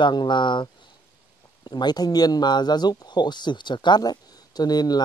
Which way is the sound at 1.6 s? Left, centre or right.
Left.